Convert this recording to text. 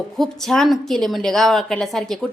खूप छान केले म्हणले गावाकडल्यासारखे. कुठे.